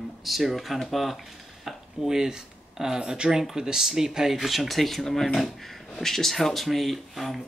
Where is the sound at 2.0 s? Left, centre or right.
Centre.